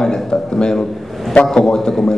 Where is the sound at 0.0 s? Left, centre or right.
Centre.